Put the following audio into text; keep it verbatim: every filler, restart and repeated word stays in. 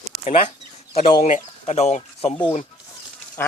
เห็นไหมกระโดงเนี่ยกระโดงสมบูรณ์